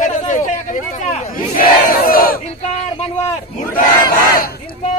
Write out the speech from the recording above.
या कवितेचा दिनकर मनवर. दिनकर.